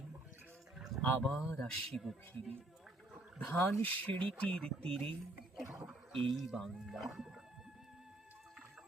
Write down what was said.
আবার আসিব ফিরে ধান সিঁড়িটির তীরে এই বাংলা।